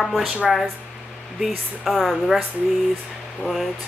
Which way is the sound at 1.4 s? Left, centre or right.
Centre.